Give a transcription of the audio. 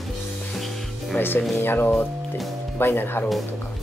まあ、一緒にやろうって、バイナル貼ろうとか。